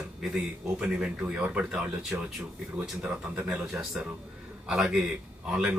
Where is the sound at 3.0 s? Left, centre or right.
Centre.